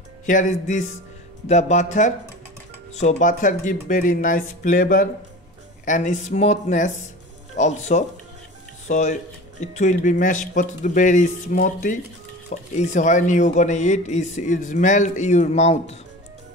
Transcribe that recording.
Here is this the butter. So butter give very nice flavor and smoothness also. So it will be mashed potato very smoothly. Is when you gonna eat, is melt your mouth.